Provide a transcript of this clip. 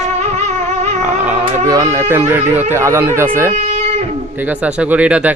Everyone, FM রেডিওতে আজান দিতেছে, ঠিক আছে। আশা করি এটা।